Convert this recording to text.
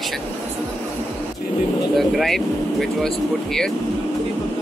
The gripe which was put here.